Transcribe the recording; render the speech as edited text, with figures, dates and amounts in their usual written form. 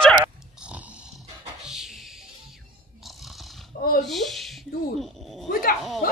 Oh, dude. Wake up.